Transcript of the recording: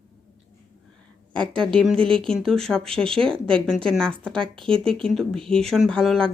একটা ডিম দিলে কিন্তু সব শেষে দেখবেন যে নাস্তাটা খেতে কিন্তু ভীষণ ভালো লাগবে।